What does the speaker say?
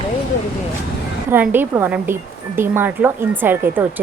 రండి, ఇప్పుడు మనం డిమార్ట్లో ఇన్సైడ్కి అయితే వచ్చే.